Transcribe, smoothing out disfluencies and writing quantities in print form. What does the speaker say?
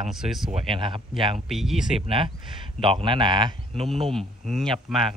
สวยๆนะครับ ยางปี 20 นะ ดอกหนาๆ นุ่มๆ เงียบมาก